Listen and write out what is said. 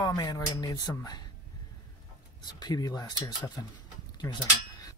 Oh man, we're gonna need some PB Blaster or something. Give me a second.